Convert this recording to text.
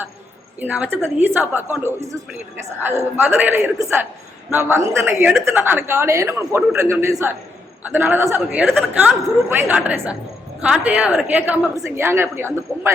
நான் வச்சிருக்கிறது ESAP account use பண்ணிக்கிட்டு இருக்கேன் சார். அது மதுரையில் இருக்குது சார். நான் வந்து நான் எடுத்து நான் நாளைக்கு காலையில உங்களுக்கு போட்டு விட்றேன்னு சொன்னேன் சார். அதனால தான் சார் எடுத்து நான் ப்ரூஃபையும் காட்டுறேன் சார். காட்டையும் அவர் கேட்காம அப்படி சார், ஏங்க இப்படி வந்து பொம்பளை.